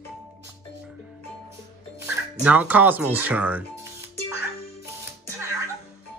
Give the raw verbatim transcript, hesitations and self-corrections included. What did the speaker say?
Now Cosmo's turn.